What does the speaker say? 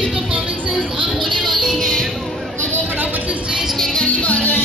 Performances अब होने वाली हैं, तो वो फटाफट से स्टेज के करीब आ जाएं।